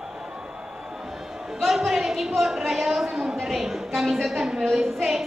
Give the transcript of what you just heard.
Gol para el equipo Rayados de Monterrey, camiseta número 16.